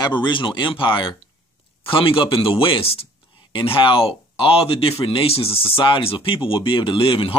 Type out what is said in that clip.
Aboriginal empire coming up in the West, and how all the different nations and societies of people will be able to live in